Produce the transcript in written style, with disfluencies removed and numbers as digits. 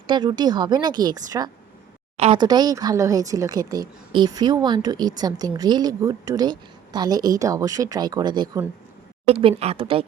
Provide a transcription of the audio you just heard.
একটা রুটি হবে নাকি এক্সট্রা, এতটাই ভালো হয়েছিল খেতে। If you want to eat something really good today, তাহলে এইটা অবশ্যই ট্রাই করে দেখুন। দেখবেন এতটাই।